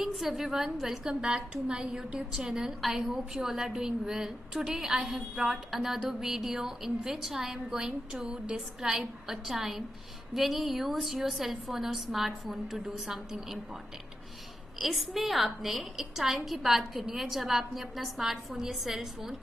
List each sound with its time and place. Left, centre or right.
0.0 s a woman's voice: centre
1.2 s a woman's voice: centre
14.8 s a woman's voice: centre